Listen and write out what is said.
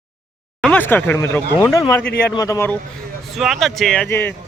નમસ્કાર ખેડૂત મિત્રો, ગોંડલ માર્કેટ યાર્ડમાં તમારું સ્વાગત છે. આજે